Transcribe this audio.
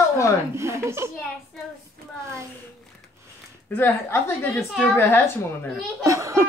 One. Yeah, so small. Is there? I think there could still be a Hatchimal in there.